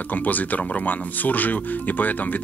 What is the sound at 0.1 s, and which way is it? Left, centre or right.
Speech, left.